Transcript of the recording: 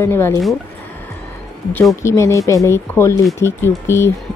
करने वाली हूँ, जो कि मैंने पहले ही खोल ली थी क्योंकि।